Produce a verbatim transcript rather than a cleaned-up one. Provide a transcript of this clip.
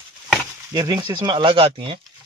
ये रिंग्स इसमें अलग आती हैं।